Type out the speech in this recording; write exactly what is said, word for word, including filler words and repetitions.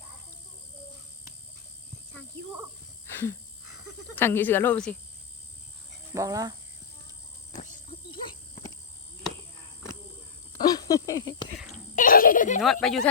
สั่งคิว สั่งขี้เสือโลดไปสิ บอกแล้ว น้อยไปอยู่